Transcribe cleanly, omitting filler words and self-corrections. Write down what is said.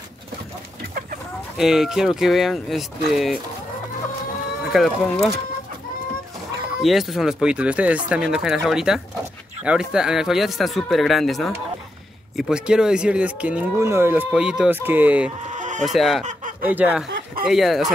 Quiero que vean, acá lo pongo. Y estos son los pollitos. Ustedes están viendo acá en la jaulita. Ahorita, en la actualidad están súper grandes, ¿no? Y pues quiero decirles que ninguno de los pollitos que, o sea, ella, o sea,